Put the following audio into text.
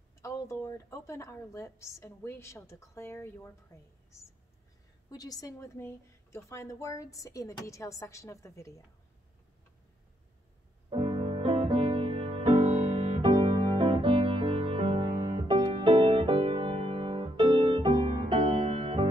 O Lord, open our lips and we shall declare your praise. Would you sing with me? You'll find the words in the details section of the video.